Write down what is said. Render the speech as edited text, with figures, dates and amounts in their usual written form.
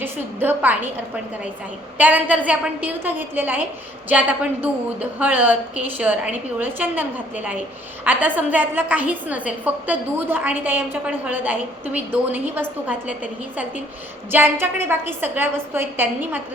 शुद्ध पाणी अर्पण करायचं आहे. त्यानंतर जे आपण तीर्थ घेतलेलं आहे, ज्यात आपण दूध, हळद, केशर आणि पिवळं चंदन घातलेलं आहे. आता समजा यातलं काहीच नसेल, फक्त दूध आणि ताई आमच्याकडे हळद आहे, तुम्ही दोनही वस्तू घातल्या तरीही चालतील. ज्यांच्याकडे बाकी सगळ्या वस्तू आहेत त्यांनी मात्र